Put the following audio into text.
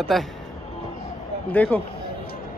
है। देखो।